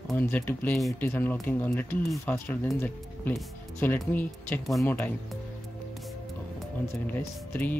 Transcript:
On Z2 Play it is unlocking a little faster than Z Play. So let me check one more time. One second guys. 3,